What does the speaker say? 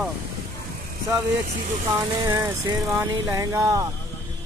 सब एक सी दुकानें हैं, शेरवानी, लहंगा।